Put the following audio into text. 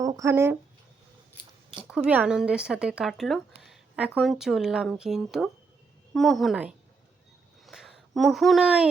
ওখানে খুবই আনন্দের সাথে কাটলো। এখন চললাম কিন্তু মোহনায়। মোহনায়।